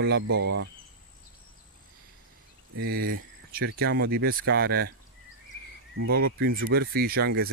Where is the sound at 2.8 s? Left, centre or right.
Right.